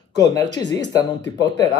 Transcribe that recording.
Col narcisista non ti porterà